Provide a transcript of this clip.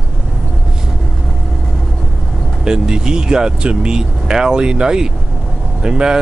And he got to meet Allie Knight.